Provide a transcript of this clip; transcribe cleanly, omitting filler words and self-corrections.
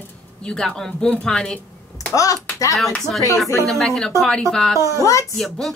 You got on Boom Pon It. Oh, that one's crazy. I bring them back in a party vibe. What? Yeah, Boom.